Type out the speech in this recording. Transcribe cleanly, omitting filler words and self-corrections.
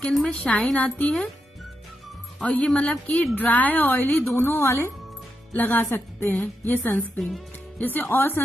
Skin में shine आती है। और ये मतलब कि ड्राई ऑयली दोनों वाले लगा सकते हैं ये सनस्क्रीन। जैसे और।